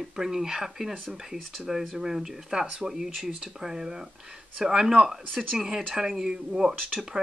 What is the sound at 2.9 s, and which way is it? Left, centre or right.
Speech, centre.